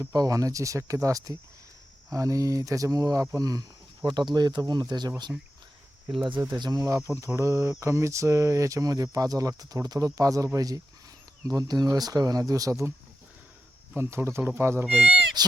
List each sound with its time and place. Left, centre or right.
0.1 s speech: right
6.6 s speech: right
7.3 s speech: right
13.9 s speech: right
14.8 s speech: centre